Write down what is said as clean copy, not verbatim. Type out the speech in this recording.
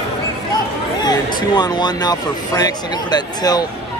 And 2-on-1 now for Franks, looking for that tilt.